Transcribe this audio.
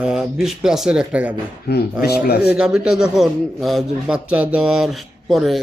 20 প্লাসের একটা গাভী। 20 প্লাস। এই গাভীটা যখন বাচ্চা দেওয়ার পরে।